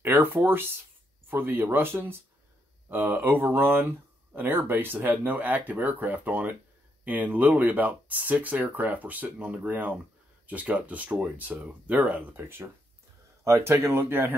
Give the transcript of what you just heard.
Air Force for the Russians overrun an air base that had no active aircraft on it, and literally about 6 aircraft were sitting on the ground, just got destroyed. So they're out of the picture. All right, taking a look down here.